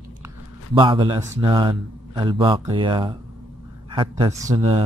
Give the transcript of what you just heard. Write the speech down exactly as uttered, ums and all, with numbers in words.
بعض الأسنان الباقية حتى السنة.